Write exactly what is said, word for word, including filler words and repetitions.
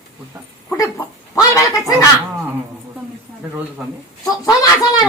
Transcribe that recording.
పుట్ట. పుట్ట పాలు వేళ ఖచ్చితంగా. ఆ, అంటే రోజు స్వామి. సో- సోమవారం సోమవారం.